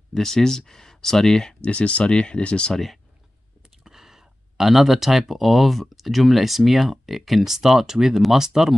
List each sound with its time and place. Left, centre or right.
0.1 s speech: centre
1.6 s speech: left
2.7 s speech: centre
3.8 s speech: centre